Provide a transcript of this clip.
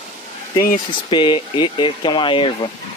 Tem esses pé, que é uma erva.